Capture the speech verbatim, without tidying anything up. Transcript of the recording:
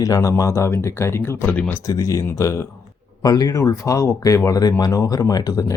ാണ് മാതാവിന്റെ കരിങ്കൽ പ്രതിമ സ്ഥിതി ചെയ്യുന്നത്. പള്ളിയുടെ ഉൾഭാഗമൊക്കെ വളരെ മനോഹരമായിട്ട് തന്നെ.